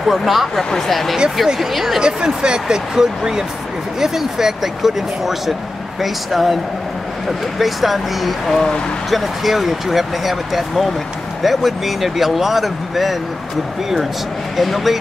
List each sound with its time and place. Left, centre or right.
0.0 s speech: centre
2.0 s speech: centre
14.6 s speech: centre